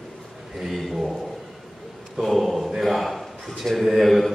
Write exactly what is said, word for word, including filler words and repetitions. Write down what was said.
배이고 또 내가 부처 되어야겠다.